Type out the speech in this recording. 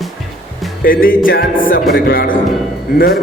എന്നീ ചാനൽ നമ്പറുകളാണ്.